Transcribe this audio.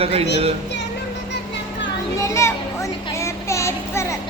കഴിഞ്ഞത്? ഇന്നലെ പേപ്പർ.